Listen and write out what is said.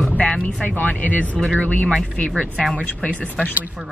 Banh Mi Saigon. It is literally my favorite sandwich place, especially for